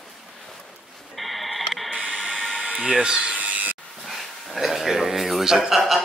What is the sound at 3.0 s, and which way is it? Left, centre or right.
Speech, centre.